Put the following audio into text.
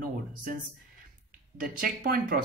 Node, since the checkpoint